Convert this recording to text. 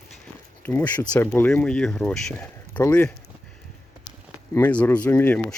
Тому що це були мої гроші. Коли ми зрозуміємо,